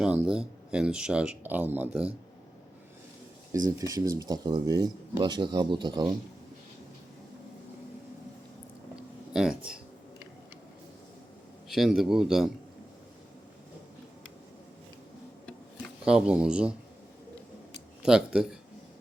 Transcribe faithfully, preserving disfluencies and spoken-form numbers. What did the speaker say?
Anda henüz şarj almadı. Bizim fişimiz mi takılı değil. Başka kablo takalım. Evet. Şimdi buradan kablomuzu taktık.